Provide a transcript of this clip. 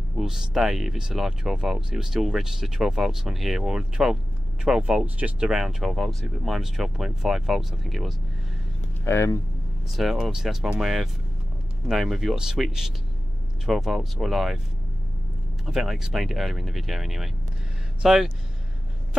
Will stay if it's a live 12 volts. It will still register 12 volts on here, or 12 volts, just around 12 volts. Mine was 12.5 volts, I think it was. So obviously that's one way of knowing whether you've got switched 12 volts or live. I think I explained it earlier in the video anyway. So